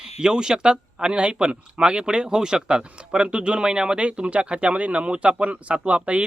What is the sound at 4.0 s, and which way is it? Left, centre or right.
Speech, right.